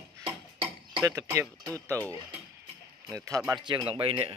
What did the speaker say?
ទិដ្ឋភាពទូទៅនៅថតបាត់ជាងទាំង3នាក់។